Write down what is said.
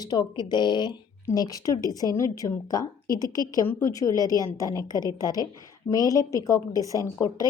Stock ಇದೆ. Next design jhumka. ಇದಕ್ಕೆ ಕೆಂಪು ಜ್ಯುವೆಲರಿ ಅಂತಾನೆ ಕರೀತಾರೆ. ಮೇಲೆ ಪಿಕಾಕ್ ಡಿಸೈನ್ ಕೊಟ್ಟರೆ.